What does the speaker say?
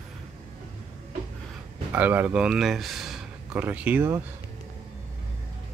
Albardones corregidos.